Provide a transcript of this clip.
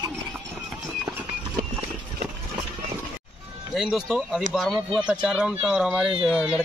जय हिंद दोस्तों, अभी वार्म अप हुआ था 4 राउंड का और हमारे लड़के।